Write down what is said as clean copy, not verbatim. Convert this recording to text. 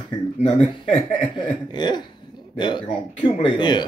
None of that. Yeah. They're going to accumulate on.